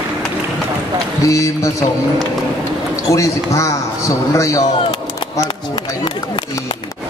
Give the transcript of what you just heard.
ทีมผสม คู่ที่15ศูนย์ระยองบ้านปูไทยลูกอี